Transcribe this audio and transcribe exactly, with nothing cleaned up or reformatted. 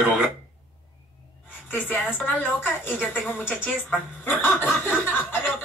Cristiana es una loca y yo tengo mucha chispa.